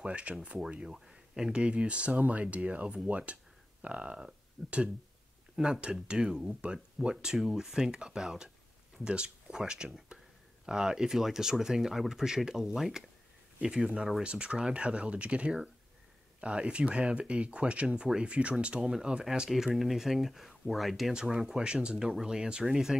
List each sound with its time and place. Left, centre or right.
0.0 s speech: centre